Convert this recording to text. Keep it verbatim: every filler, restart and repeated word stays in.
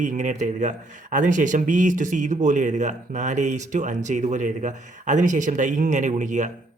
ഇങ്ങനെ എടുത്ത് എഴുതുക. അതിനുശേഷം B is to C ഇതുപോലെ എഴുതുക. നാല് is to അഞ്ച് ഇതുപോലെ എഴുതുക. അതിനുശേഷം ദാ ഇങ്ങനെ ഗുണിക്കുക.